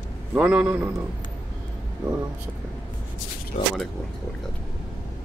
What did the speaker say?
No no no no no no no. السلام عليكم ورحمة الله وبركاته.